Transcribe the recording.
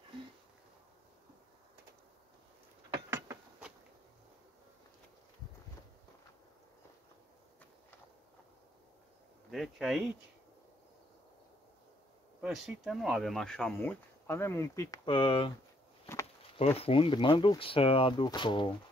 Deci aici, pe sită nu avem așa mult, avem un pic pe fund. Mă duc să aduc o.